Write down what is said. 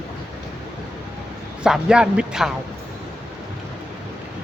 สามย่านมิตรทาวน์